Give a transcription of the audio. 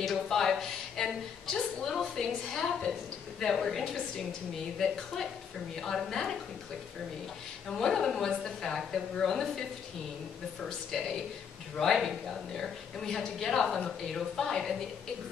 805, and just little things happened that were interesting to me that clicked for me, automatically clicked for me. And one of them was the fact that we were on the 15 the first day, driving down there, and we had to get off on the 805, and the